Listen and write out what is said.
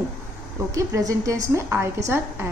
Okay, present tense में आई के साथ।